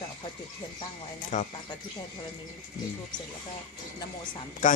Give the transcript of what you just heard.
พอจุดเทียนตั้งไว้นะครับ ปักกับที่แผ่นธรณีจุดธูปเสร็จแล้วก็นะโมสาม การ